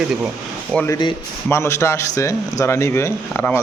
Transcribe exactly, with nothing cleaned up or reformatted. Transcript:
দিব। অলরেডি মানুষটা আসছে যারা নিবে, আর আমার।